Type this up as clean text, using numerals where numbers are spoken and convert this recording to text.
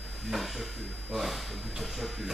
И шаг вперед. Шаг вперед.